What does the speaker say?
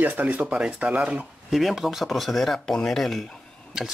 Ya está listo para instalarlo. Y bien, pues vamos a proceder a poner el